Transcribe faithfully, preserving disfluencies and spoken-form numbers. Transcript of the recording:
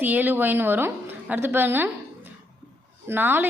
ஏழு ஒய்னு வரும். அடுத்து பாருங்கள், நாலு.